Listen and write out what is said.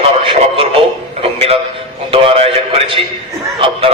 স্মরণ সভা করব এবং মিলাদ দোয়ার আয়োজন করেছি। আপনারা।